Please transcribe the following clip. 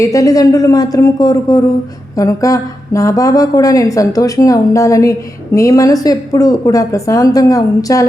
ఏ తల్లిదండ్రులు మాత్రం కోరుకోరు. కనుక నా బాబా కూడా నేను సంతోషంగా ఉండాలని, నీ మనసు ఎప్పుడూ కూడా ప్రశాంతంగా ఉంచాలని.